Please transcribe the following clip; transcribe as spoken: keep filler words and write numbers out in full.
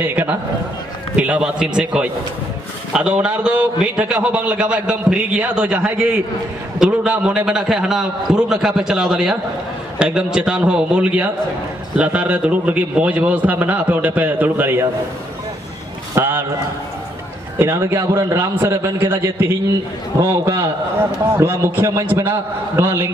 कना इलाहाबाद टीम से कोई आदो ओनार दो मिद टका हो बांग लगावा एकदम फ्री गया। तो जहां गे दुड़ुब ना मने मेना खाय हना पूर्व नखा पे चलाव दाड़िया एकदम चेतान हो उमुल गया लतार रे दुड़ुब लगी मौज व्यवस्था मेना आपे ओंडे पे दुड़ुब दाड़िया। और इनान गे आबुरन राम सर मेन केदा जे तिहिन हो ओका नोआ मुख्य मंच मेना नोआ।